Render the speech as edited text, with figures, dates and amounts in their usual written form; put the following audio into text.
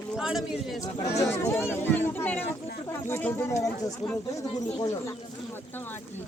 ఆడ మీరు చేసుకుంటారు. ఈ 20 మేడం చేసుకుని ఇది గుంజుకోలేము. మొత్తం.